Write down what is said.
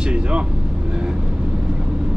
이죠. 네.